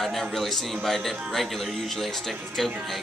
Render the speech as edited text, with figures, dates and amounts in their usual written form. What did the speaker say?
I'd never really seen anybody dip it regular. Usually I stick with Copenhagen.